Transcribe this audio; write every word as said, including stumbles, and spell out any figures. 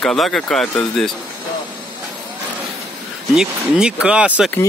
Да, какая-то здесь. Ни, ни касок, ни.